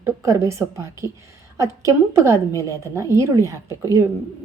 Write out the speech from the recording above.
ಕರಿಬೇವು ಸೊಪ್ಪು ಹಾಕಿ ಅದು ಕೆಂಪಗಾದ ಮೇಲೆ ಅದನ್ನು ಈರುಳ್ಳಿ ಹಾಕಬೇಕು.